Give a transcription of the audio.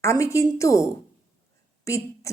আমি কিন্তু।